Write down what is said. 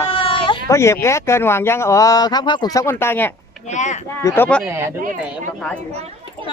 Có dịp ghé kênh Hoàng Văn khám phá cuộc sống anh ta nha. YouTube á. Đứng cái này em có phải.